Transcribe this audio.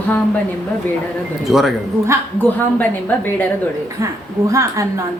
ಗುಹಾಂಬನೆಂಬ ಬೇಡರ ದೊರೆ. ಜೋರಾಗಿ ಹೇಳು. ಗುಹಾಂಬನೆಂಬ ಬೇಡರ ದೊರೆ. ಗುಹಾ ಅನ್ನೋ.